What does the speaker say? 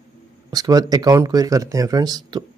उसके बाद account query करते हैं फ्रेंड्स। तो